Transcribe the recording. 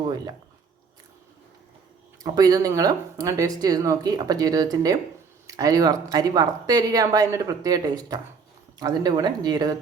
ഇല്ല. അപ്പോൾ ഇത് നിങ്ങൾ ടേസ്റ്റ് ചെയ്ത് നോക്കി. അപ്പോൾ ജീരകത്തിന്റെയും അരി വറുത്ത അരിയാകുമ്പോൾ അതിനൊരു പ്രത്യേക ടേസ്റ്റാണ്. അതിന്റെ കൂടെ ജീരകത്തിന്റെ.